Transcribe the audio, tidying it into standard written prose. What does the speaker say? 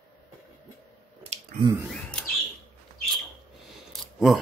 Well.